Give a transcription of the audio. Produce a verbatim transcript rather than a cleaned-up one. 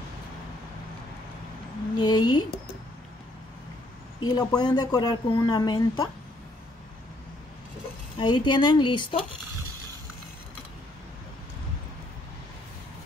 Y ahí, y lo pueden decorar con una menta. Ahí tienen listo.